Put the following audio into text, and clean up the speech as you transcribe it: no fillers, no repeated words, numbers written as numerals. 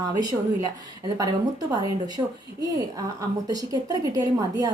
ആവശ്യമൊന്നുമില്ല എന്ന് പറയുമ്പോൾ മുത്തു പറയണ്ടോ, ഷോ ഈ മുത്തശ്ശിക്ക് എത്ര കിട്ടിയാലും.